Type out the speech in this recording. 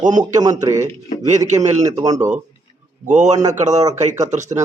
ಉಪಮುಖ್ಯಮಂತ್ರಿ ವೇದಿಕೆ ಮೇಲೆ ನಿಂತ್ಕೊಂಡು ಗೋವನ್ನ ಕಡ್ದವರ ಕೈ ಕತ್ತರಿಸ್ತೀನಿ.